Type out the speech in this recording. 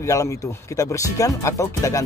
Di dalam itu kita bersihkan atau kita ganti.